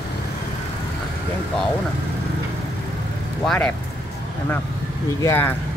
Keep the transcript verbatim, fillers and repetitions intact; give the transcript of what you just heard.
Chén cổ nè, quá đẹp em không? Đi ra.